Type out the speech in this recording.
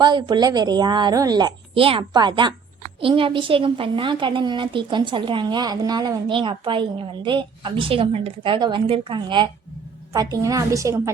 அப்பாவி புள்ள வேறு யாரும் இல்லை, என் அப்பா தான். இங்கே அபிஷேகம் பண்ணால் கடனெல்லாம் தீர்க்கும்னு சொல்கிறாங்க. அதனால வந்து எங்கள் அப்பா இங்கே வந்து அபிஷேகம் பண்ணுறதுக்காக வந்திருக்காங்க. பார்த்தீங்கன்னா அபிஷேகம்.